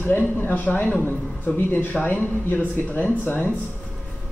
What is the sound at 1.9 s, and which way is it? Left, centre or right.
Speech, left.